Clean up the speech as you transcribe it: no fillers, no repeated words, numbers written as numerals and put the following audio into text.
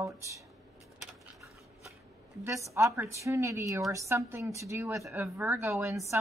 This opportunity or something to do with a Virgo in some